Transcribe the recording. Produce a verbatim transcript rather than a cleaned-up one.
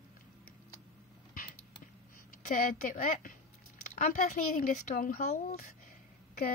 to do it. I'm personally using the Stronghold.